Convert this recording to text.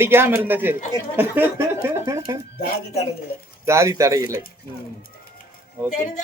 அடிக்காம இருந்தா சரி. ஜாதி தடை இல்லை. ஜாதி தடை இல்லை. ஓகே.